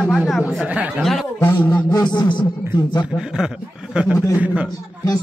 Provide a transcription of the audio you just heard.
Bai na go si tin za.